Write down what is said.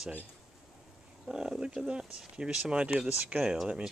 Say. Look at that. To give you some idea of the scale, let me